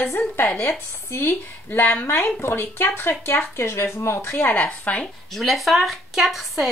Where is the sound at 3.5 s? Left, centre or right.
Left.